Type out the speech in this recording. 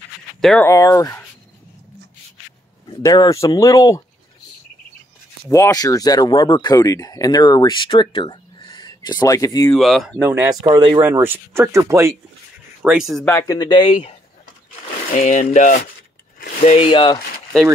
There are some little washers that are rubber coated, and they're a restrictor. Just like if you know NASCAR, they ran restrictor plate races back in the day, and they